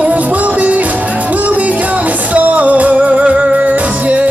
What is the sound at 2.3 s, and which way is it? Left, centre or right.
Music, right.